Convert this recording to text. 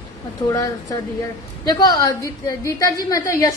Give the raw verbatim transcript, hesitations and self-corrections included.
थोड़ा सा दिया। देखो जीता जी, मैं तो यश।